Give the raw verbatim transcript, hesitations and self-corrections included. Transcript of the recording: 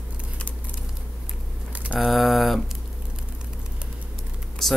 Uh, so.